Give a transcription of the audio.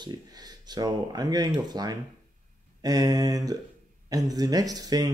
So I'm going offline, and the next thing.